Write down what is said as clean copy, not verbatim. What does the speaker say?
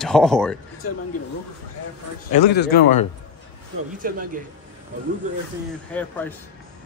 Hard. You tell me I can get a Ruger for half price? Hey, look at this gun right here. No, you tell me I get a Ruger FN half price.